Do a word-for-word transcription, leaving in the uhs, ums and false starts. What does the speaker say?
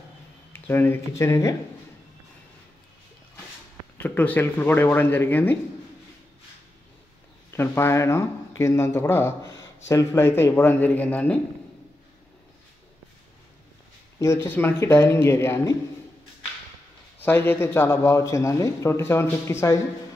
చూడండి, ఇది kitchen area. చుట్టూ సెల్ఫ్లు కూడా ఇవ్వడం జరిగింది. చూడండి, పైన కిందంతా కూడా సెల్ఫ్లు అయితే ఇవ్వడం జరిగిందండి. ఇది వచ్చేసి మనకి డైనింగ్ ఏరియా అండి. సైజ్ అయితే చాలా బాగా వచ్చిందండి, twenty seven fifty size.